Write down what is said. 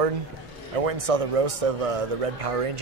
I went and saw the roast of the Red Power Ranger.